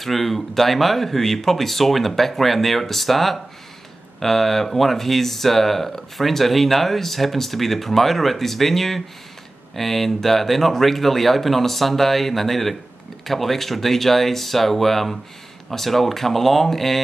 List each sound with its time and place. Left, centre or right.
0.0 s speech: centre